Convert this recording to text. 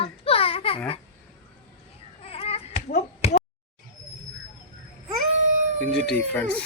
இஞ்சி tea friends.